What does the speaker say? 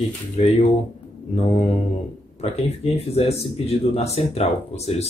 Que veio para quem fizesse pedido na central, ou seja,